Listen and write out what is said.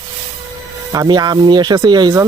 আমি আম নিয়ে এসেছি এই।